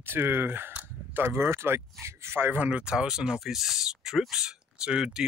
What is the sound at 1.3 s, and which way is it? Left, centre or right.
Speech, right.